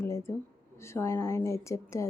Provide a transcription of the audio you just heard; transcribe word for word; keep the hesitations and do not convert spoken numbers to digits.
లేదు. సో ఆయన ఆయన ఏది చెప్తే.